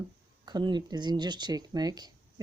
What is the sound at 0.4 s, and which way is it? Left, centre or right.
Speech, centre.